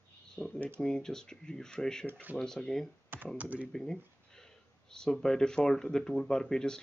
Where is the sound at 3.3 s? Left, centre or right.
Right.